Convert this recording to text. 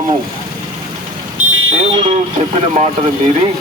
దేవుడు చెప్పిన మాటను మీరి.